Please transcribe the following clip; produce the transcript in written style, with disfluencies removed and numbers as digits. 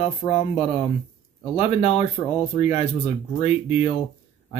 From, but $11 for all three guys was a great deal. I